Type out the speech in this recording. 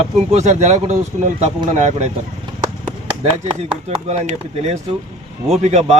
తప్పు ఇంకోసారి జరగకుండా చూసుకున్న వాళ్ళు తప్పకుండా నాయకుడు అవుతారు. దయచేసి గుర్తుపెట్టుకోవాలని చెప్పి తెలియజేస్తూ ఓపిక బాగా.